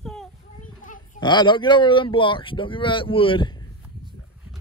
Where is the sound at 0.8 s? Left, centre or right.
Left.